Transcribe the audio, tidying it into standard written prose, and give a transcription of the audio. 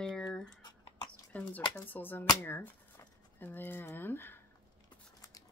There, some pens or pencils in there. And then